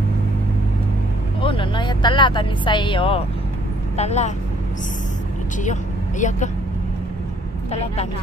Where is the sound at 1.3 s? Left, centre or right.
Centre.